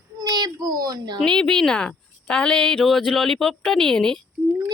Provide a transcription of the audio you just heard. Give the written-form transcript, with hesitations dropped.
নেব না। নিবি না? তাহলে এই রোজ ললিপপটা নিয়ে নে।